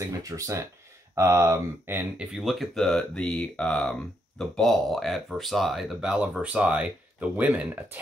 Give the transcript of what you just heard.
Signature scent. And if you look at the ball at Versailles, the Bal of Versailles, the women